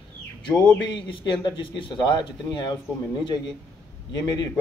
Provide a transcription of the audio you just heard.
जो भी इसके अंदर जिसकी सज़ा है जितनी है उसको मिलनी चाहिए। ये मेरी।